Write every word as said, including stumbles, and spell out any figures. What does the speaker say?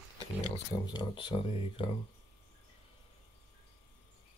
Nothing else comes out, so there you go.